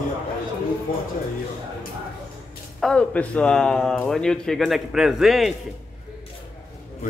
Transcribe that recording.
Rapaz, tem um forte aí, ó. Ô, pessoal, o Anilton chegando aqui presente.